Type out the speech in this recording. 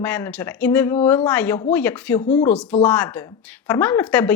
Менеджера і не вивела його як фігуру з владою. Формально в тебе